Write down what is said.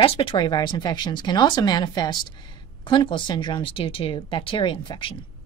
Respiratory virus infections can also manifest clinical syndromes due to bacteria infection.